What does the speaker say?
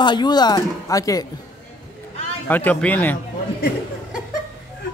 Ayuda a que opine.